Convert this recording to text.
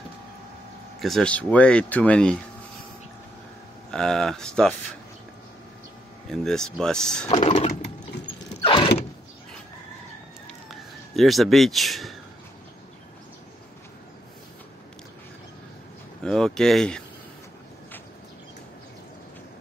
Because there's way too many stuff in this bus. Here's the beach. Okay.